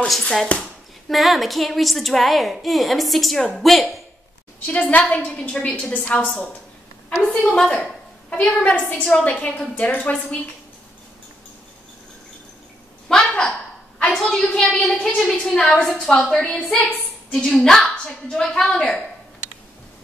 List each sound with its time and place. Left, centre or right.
0.2 s a woman's voice: centre
4.6 s a woman's voice: centre
7.1 s a woman's voice: centre; by 10.1 s left
13.1 s a sound: centre
14.1 s a woman's voice: centre